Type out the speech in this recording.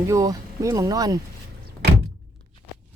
อยู่มีหม่องนอน